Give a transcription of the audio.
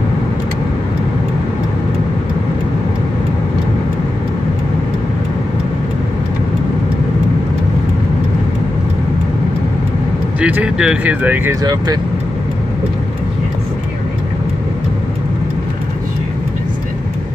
Do you think Dookie Lake is open? I can't see right now. Shoot, missed it.